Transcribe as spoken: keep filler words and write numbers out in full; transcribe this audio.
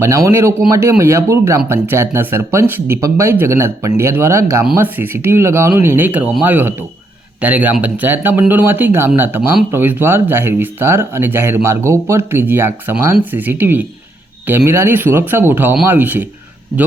બનાવોને રોકવા માટે મૈયાપુર ગ્રામ પંચાયતના સરપંચ દીપકભાઈ જગન્નાથ પંડ્યા દ્વારા ગામમાં સીસીટીવી લગાવવાનો નિર્ણય કરવામાં આવ્યો હતો. ત્યારે ગ્રામ પંચાયતના ભંડોળમાંથી ગામના તમામ પ્રવેશદ્વાર, જાહેર વિસ્તાર અને જાહેર માર્ગો ઉપર ત્રીજી આંખ સમાન સીસીટીવી કેમેરાની સુરક્ષા ગોઠવવામાં આવી છે. જો.